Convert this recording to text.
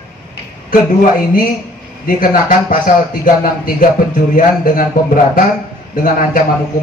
Kedua ini dikenakan pasal 363 pencurian dengan pemberatan dengan ancaman hukuman.